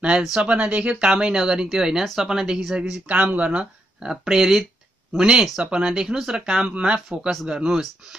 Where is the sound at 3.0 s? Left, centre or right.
Right.